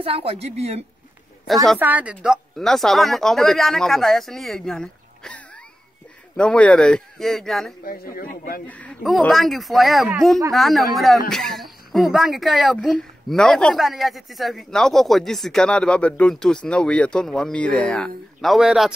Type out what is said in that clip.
San kɔgye biem. San de dɔ. Na saa no ɔmo de ma mo. Kada yɛ so ne yɛ aduane. Na mo yɛ dɛ. Yɛ aduane. Wohu bankifoɔ yɛ bum na ana nwura mu. Wohu banki ka yɛ bum. Na wokɔ ba no yɛ tete sɛ hwi. Na wokɔ kɔgye sika na de ba bɛdɔ ntos na wei yɛtɔ no 1 million a. Na wobɛyɛ dɛ.